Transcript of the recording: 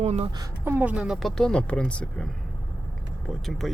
А можна і на Патона, в принципі. Потім поїдемо.